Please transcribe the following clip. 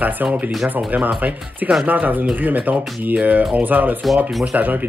Puis les gens sont vraiment fins. Tu sais, quand je marche dans une rue, mettons, puis 11h le soir, puis moi, je suis à jeun, puis